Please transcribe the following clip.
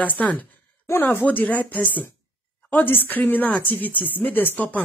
Understand? Una vote the right person. All these criminal activities, make dem stop am.